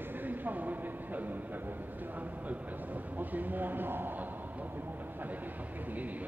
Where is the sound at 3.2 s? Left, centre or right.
Right.